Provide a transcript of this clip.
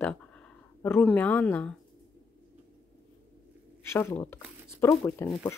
Румяна шарлотка. Спробуйте, не пошкодуєте.